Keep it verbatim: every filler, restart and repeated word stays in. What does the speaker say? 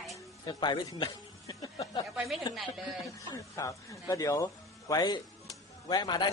ยังไปไม่ถึงไหน ยังไปไม่ถึงไหนเลย ครับ ก็เดี๋ยวไว้แวะมาได้